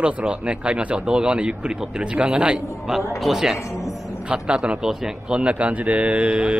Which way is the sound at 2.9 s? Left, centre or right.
Centre.